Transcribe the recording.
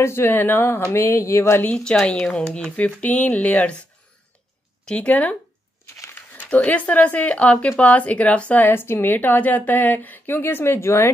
जो है ना हमें ये वाली चाहिए होंगी 15 लेयर्स, ठीक है ना। तो इस तरह से आपके पास एक रफ सा एस्टिमेट आ जाता है, क्योंकि इसमें जॉइंट।